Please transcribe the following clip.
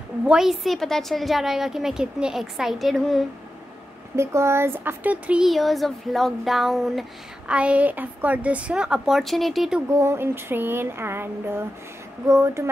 Voice से पता चल जा रहा है कि मैं कितने excited हूँ, because after 3 years of lockdown I have got this opportunity to go in train and go to.